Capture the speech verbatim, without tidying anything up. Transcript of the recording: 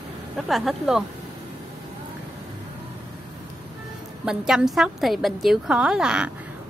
Rất là thích luôn. Mình chăm sóc thì mình chịu khó là.